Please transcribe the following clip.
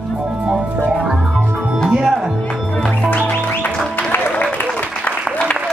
Yeah.